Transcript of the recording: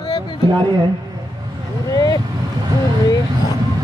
खिलाड़ी हैं।